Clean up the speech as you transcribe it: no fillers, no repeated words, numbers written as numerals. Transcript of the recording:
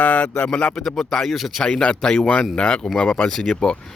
At malapit na po tayo sa China at Taiwan, na kung mapapansin niyo po.